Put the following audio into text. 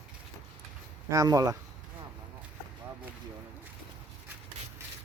งามบ่ล่ะ งามแล้วเนาะ ว่าบ่เดียวนะ